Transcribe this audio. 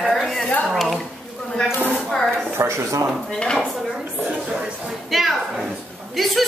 First. Whoever was first. Pressure's on. I know, so nervous. Now, this was.